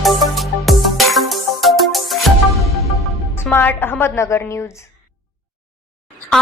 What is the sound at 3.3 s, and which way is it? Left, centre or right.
A woman's voice, left.